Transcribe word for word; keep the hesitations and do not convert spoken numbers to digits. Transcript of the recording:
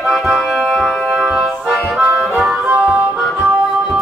(no speech)